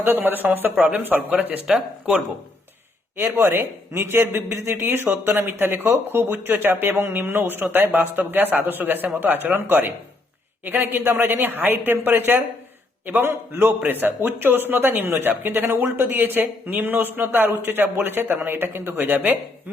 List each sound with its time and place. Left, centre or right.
0.0 s a man's voice: right
1.6 s speech: centre
3.3 s a man's voice: right